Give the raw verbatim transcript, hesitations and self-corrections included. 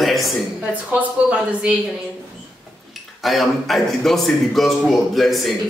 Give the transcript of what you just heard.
Blessing. Het gospel van de zegening. I am I did not say the gospel of blessing. Ik